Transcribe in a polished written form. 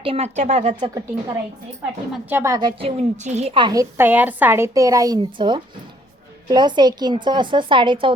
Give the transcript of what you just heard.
पाठीमागच्या भागाचं कटिंग करायचं आहे. पाठीमागच्या भागाची उंची ही आहे तयार 13.5 inch plus 1 inch असं 14.5.